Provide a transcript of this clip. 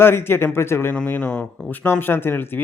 ರೀತಿಯ ಟೆಂಪ್ರೇಚರ್ಗಳು, ಏನು ಉಷ್ಣಾಂಶ ಅಂತ ಏನು ಹೇಳ್ತೀವಿ.